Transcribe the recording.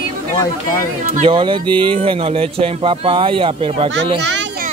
Yo les dije, no le echen papaya, pero ¿para qué le...?